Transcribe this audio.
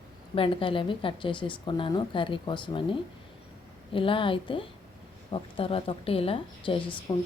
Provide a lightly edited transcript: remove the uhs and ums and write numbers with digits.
బెండకాయలు అవి కట్ చేసేసుకున్నాను కర్రీ కోసమని. ఇలా అయితే ఒక తర్వాత ఒకటి ఇలా చేసేసుకుంటూ.